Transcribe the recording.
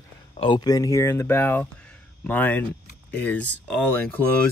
Open here in the bow. Mine is all enclosed.